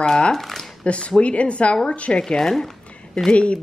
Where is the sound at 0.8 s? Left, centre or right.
Left.